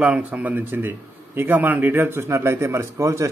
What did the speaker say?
సంబంధించింది. ఇక మనం డీటెయిల్స్ చూసినట్లయితే మరి స్క్రోల్.